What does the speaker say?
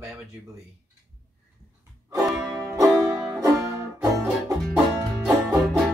Alabama Jubilee.